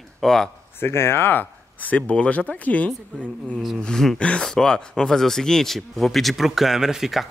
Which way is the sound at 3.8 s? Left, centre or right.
Centre.